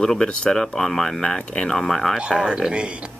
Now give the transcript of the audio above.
Little bit of setup on my Mac and on my iPad. And